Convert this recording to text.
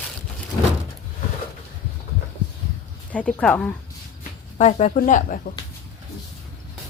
ใช้ติบข้าวฮะ ไปพุ่นแล้วไปพุ่น